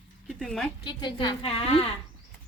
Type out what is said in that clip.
คิดถึงไหม คิดถึงค่ะ